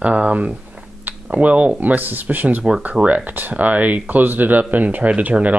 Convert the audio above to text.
Well, my suspicions were correct. I closed it up and tried to turn it